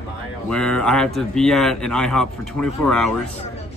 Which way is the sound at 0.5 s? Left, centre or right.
Centre.